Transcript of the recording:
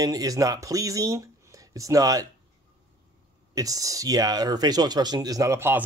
Is not pleasing. It's not, it's, yeah, her facial expression is not a positive.